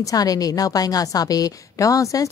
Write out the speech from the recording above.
ချတဲ့နေ့နောက်ပိုင်းကစပြီး ဒေါအောင်ဆန်း